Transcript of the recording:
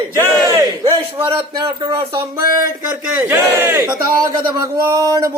जय. विश्वरत्न doctor Ambedkar के जय. तथागत भगवान.